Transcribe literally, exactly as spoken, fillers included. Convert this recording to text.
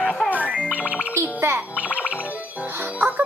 Eat that. Oh,